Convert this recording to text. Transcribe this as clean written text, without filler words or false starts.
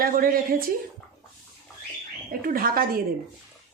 করে রেখেছি, একটু ঢাকা দিয়ে দেব।